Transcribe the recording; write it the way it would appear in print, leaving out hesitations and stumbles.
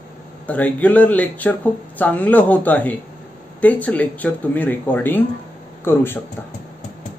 Regular lecture खूप चांगलं होत आहे, तेच लेक्चर तुम्ही रेकॉर्डिंग करू शकता.